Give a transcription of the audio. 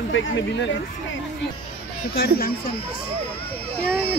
Bænk med Vilhelm. Du gør det langsomt. Ja, jeg.